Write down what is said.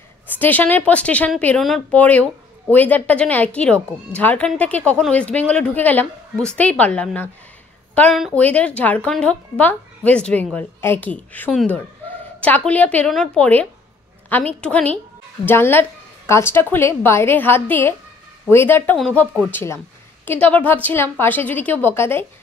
স্টেশনের পর স্টেশন পেরোনোর পরেও ওয়েদারটা যেন একই রকম। ঝাড়খণ্ড থেকে কখন ওয়েস্ট বেঙ্গলে ঢুকে গেলাম বুঝতেই পারলাম না, কারণ ওয়েদার ঝাড়খণ্ড হোক বা ওয়েস্ট বেঙ্গল একই সুন্দর। চাকুলিয়া পেরোনোর পরে আমি একটুখানি জানলার কাঁচটা খুলে বাইরে হাত দিয়ে ওয়েদারটা অনুভব করছিলাম, কিন্তু আবার ভাবছিলাম পাশে যদি কেউ বকা দেয়।